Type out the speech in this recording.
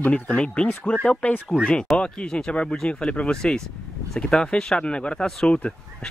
Bonita também, bem escura, até o pé escuro, gente. Ó aqui, gente, a barbudinha que eu falei pra vocês. Essa aqui tava fechada, né? Agora tá solta. Acho